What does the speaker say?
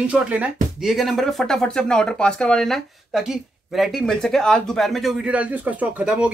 Screenshot लेना है, दिए गए नंबर पे फटाफट से अपना ऑर्डर पास करवा लेना है ताकि वैरायटी मिल सके। आज दोपहर में जो वीडियो डाली थी उसका स्टॉक खत्म हो गया।